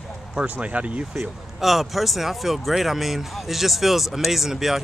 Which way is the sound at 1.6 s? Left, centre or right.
Centre.